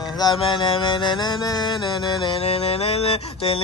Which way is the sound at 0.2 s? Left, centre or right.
Centre.